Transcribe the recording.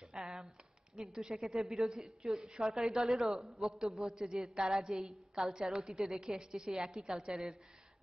কিন্তু সেক্ষেত্রে বিরোধী সরকারি দলেরও বক্তব্য হচ্ছে যে তারা যেই কালচার অতীতে দেখে এসছে সেই একই কালচারের।